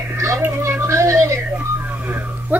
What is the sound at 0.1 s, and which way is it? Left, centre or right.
Music, right.